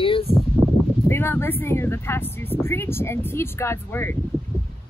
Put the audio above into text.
Is? They love listening to the pastors preach and teach God's word.